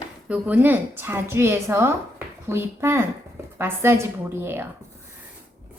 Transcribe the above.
요거는 자주에서 구입한 마사지 볼이에요.